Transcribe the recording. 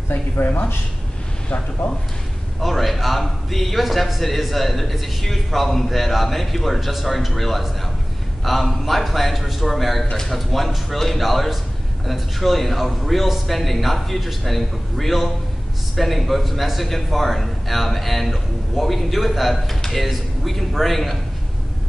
Thank you very much. Dr. Paul? All right. The U.S. deficit is a huge problem that many people are just starting to realize now. My plan to restore America cuts $1 trillion, and that's a trillion of real spending, not future spending, but real spending, both domestic and foreign. And what we can do with that is we can bring